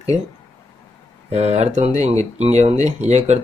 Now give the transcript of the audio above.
இருக்குது. அடுத்து வந்து இங்கே வந்து ஏக்கு அடுத்து.